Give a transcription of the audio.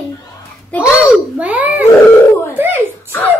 Oh, wow. There's two.